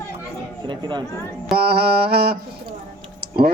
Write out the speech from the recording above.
కిరకిరా అంటుంది. స్వాహా.